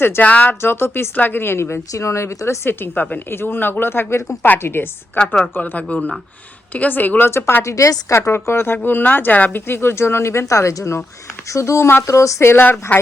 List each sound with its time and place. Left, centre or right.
0.2 s speech: left
0.6 s speech: left
1.1 s a woman's voice: left
2.9 s speech: left
3.2 s speech: left
5.6 s speech: left
7.3 s a woman's voice: left
7.6 s speech: left
9.5 s speech: left
10.3 s speech: left
12.0 s speech: left